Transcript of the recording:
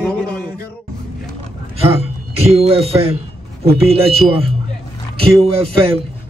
Ha, QFM, Obina Chua, QFM.